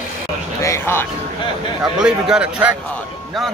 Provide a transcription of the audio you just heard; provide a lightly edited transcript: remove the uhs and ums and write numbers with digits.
It ain't hot. I believe we got a track hot. Not.